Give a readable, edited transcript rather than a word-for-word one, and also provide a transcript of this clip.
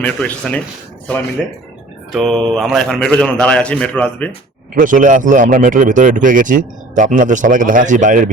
Metro স্টেশনে সবাই মিলে। তো আমরা এখন মেট্রোর জন্য দাঁড়ায় আছি, মেট্রো আসবে। মেট্রো চলে আসলো, আমরা মেট্রোর ভিতরে ঢুকে গেছি। তো আপনাদের সবাইকে দেখাচ্ছি বাইরের।